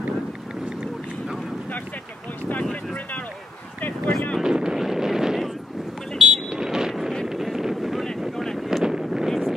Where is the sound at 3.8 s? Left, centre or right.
Left.